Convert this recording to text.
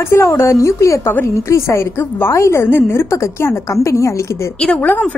காட்ஸிலாவோட nuclear power increase ஆயிருக்கு. வாயில இருந்து நெருப்ப கக்கி அந்த கம்பெனியை அழிக்குது. இதை உலகம்.